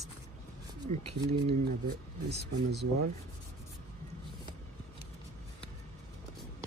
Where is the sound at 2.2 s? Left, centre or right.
Right.